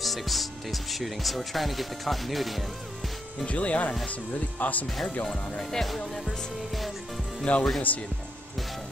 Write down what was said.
6 days of shooting, so we're trying to get the continuity in. And Juliana has some really awesome hair going on right now. That we'll never see again. No, we're going to see it again.